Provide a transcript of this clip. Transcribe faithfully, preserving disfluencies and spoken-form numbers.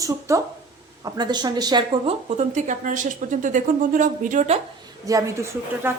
শুক্তো আপনাদের সঙ্গে শেয়ার করব। প্রথম থেকে আপনারা শেষ পর্যন্ত দেখুন বন্ধুরা ভিডিওটা, যে আমি দুধ শুক্তোটা।